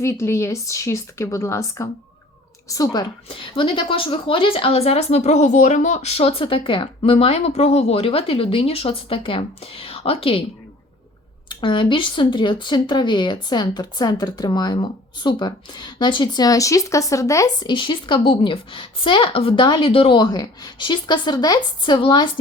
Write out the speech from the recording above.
Світлі є шістки, будь ласка. Супер. Вони також виходять, але зараз ми проговоримо, що це таке. Ми маємо проговорювати людині, що це таке. Окей. Більш центровіє, центр тримаємо. Супер. Значить, шістка сердець і шістка бубнів. Це вдалі дороги. Шістка сердець — це власні.